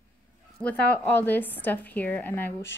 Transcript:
Without all this stuff here, and I will show.